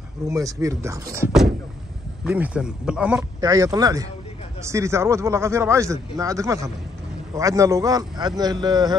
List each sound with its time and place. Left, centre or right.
0.3 s speech: centre
3.3 s speech: centre